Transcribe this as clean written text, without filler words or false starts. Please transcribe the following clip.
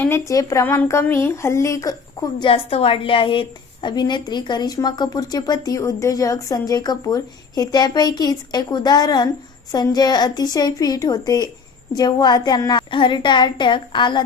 येण्याचे प्रमाण कमी हल्ली खूप जास्त वाढले आहेत. अभिनेत्री करिश्मा कपूरचे पती उद्योजक संजय कपूर हे त्यापैकीच एक उदाहरण. संजय अतिशय फिट होते. जेव्हा त्यांना हार्ट अटॅक आला.